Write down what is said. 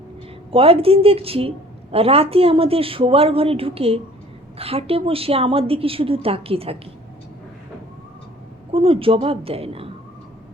কয়েকদিন দেখছি রাতে আমাদের শোবার ঘরে ঢুকে খাটে বসে আমার দিকে শুধু তাকিয়ে থাকে, কোনো জবাব দেয় না।